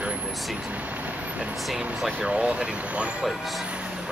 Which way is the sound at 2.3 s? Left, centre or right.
Right.